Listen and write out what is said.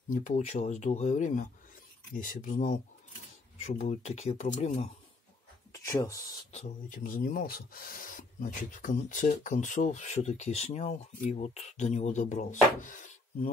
Не получалось долгое время. Если бы знал, что будут такие проблемы, часто этим занимался. Значит, в конце концов все-таки снял и вот до него добрался. Но